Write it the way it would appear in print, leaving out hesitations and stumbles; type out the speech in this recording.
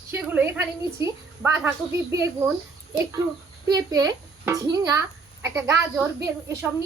সেগুলো এখানে নিচ্ছি। বাঁধাকপি, বেগুন, একটু পেঁপে, ঝিঙা, একটা গাজর, বেগুন এসব।